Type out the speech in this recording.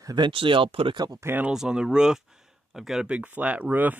Eventually I'll put a couple panels on the roof. I've got a big flat roof.